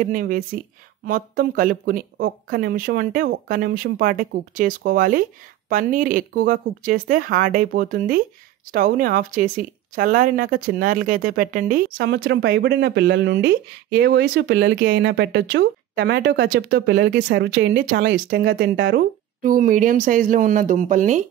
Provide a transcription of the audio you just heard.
వేసి మొత్తం కలుపుకుని ఒక్క నిమిషం అంటే ఒక్క నిమిషం పాటే కుక్ చేసుకోవాలి. పన్నీర్ ఎక్కువగా కుక్ చేస్తే హార్డ్ అయిపోతుంది. స్టవ్ని ఆఫ్ చేసి చల్లారినాక చిన్నారులకైతే పెట్టండి. సంవత్సరం పైబడిన పిల్లల నుండి ఏ వయసు పిల్లలకి అయినా పెట్టొచ్చు. టమాటో కచప్తో పిల్లలకి సర్వ్ చేయండి, చాలా ఇష్టంగా తింటారు. 2 మీడియం సైజులో ఉన్న దుంపల్ని